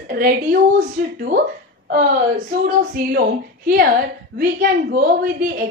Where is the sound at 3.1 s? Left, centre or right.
Right.